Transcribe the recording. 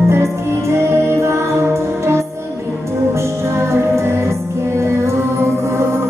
Perski dywan czasem mi puszczał perskie oko.